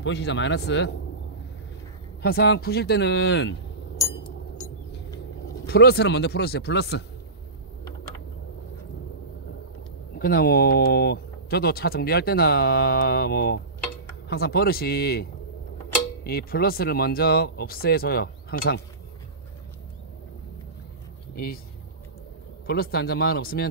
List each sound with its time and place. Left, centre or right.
0.0 s speech: left
2.2 s speech: left
4.0 s a sound: centre
5.7 s speech: left
10.1 s speech: left
16.3 s speech: left
22.7 s speech: left